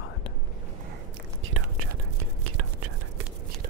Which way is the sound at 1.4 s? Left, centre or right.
Right.